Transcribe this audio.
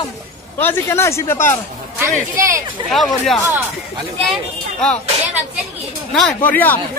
আজি কেনে হৈছে বেপাৰ? বঢ়িয়া। নাই, বঢ়িয়া।